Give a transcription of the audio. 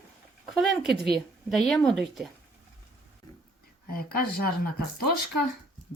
Хвилинки дві даємо дойти. А яка ж жарна картошка.